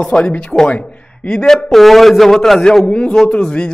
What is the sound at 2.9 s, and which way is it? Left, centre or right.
Speech, centre.